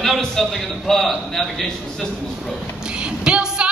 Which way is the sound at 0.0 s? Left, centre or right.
Centre.